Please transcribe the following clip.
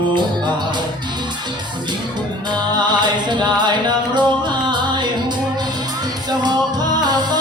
บาย คุณหญิงคุณนายเสียดายนางร้องไห้โฮ จะห่อผ้า